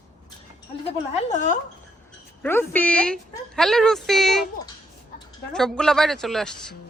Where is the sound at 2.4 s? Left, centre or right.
Centre.